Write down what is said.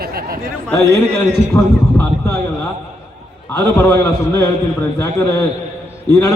ಏನಕ್ಕೆ ಅಂದ್ರೆ ಚಿಕ್ಕ ಮಕ್ಳು ಪಾಪ ಅರ್ಥ ಆಗಲ್ಲ, ಆದ್ರೂ ಪರವಾಗಿಲ್ಲ, ಸುಮ್ಮನೆ ಹೇಳ್ತೀನಿ ಫ್ರೆಂಡ್ಸ್. ಯಾಕಂದ್ರೆ ಈ ನಡುವೆ.